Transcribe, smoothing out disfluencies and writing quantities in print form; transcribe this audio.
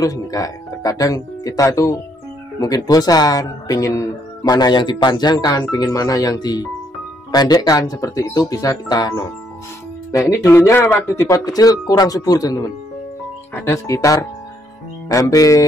Enggak, terkadang kita itu mungkin bosan, pingin mana yang dipanjangkan, pingin mana yang dipendekkan, seperti itu bisa kita not. Nah, ini dulunya waktu di pot kecil kurang subur teman-teman, ada sekitar hampir.